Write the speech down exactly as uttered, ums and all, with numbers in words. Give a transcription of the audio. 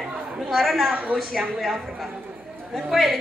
Ngarana o siang we Africa. Nan ko.